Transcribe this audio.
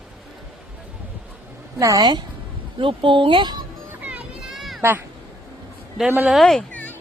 ไหน รูปูไง ไป เดินมาเลย